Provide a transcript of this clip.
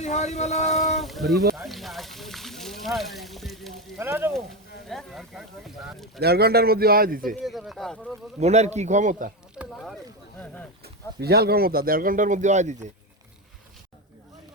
1.5 ঘন্টার মধ্যে হয় দিছে। বোনার কি ক্ষমতা, বিশাল ক্ষমতা, 1.5 ঘন্টার মধ্যে হয় দিছে।